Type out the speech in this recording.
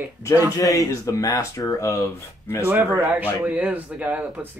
JJ is the master of mystery. Whoever actually is the guy that puts the